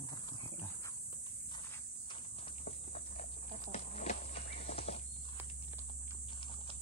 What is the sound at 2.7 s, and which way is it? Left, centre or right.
Horse, centre.